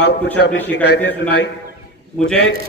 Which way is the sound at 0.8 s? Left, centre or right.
Left.